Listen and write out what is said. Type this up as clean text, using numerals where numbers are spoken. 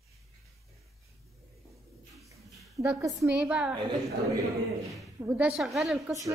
ده قسم إيه بقى؟ علاج طبيعي. وده شغال القسم.